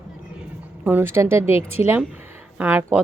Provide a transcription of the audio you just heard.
অনুষ্ঠানটা দেখছিলাম। আর কত।